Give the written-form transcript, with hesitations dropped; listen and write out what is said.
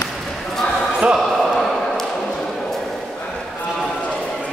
Stop.